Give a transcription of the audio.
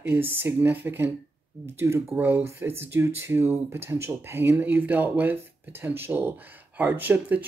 is significant due to growth. It's due to potential pain that you've dealt with, potential hardship that